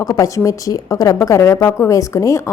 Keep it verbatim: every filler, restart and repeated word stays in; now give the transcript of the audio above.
ఒక పచ్చిమిర్చి, ఒక రెబ్బ కరివేపాకు వేసుకుని.